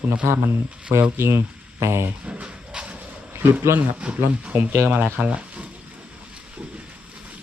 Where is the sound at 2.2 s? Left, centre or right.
Right.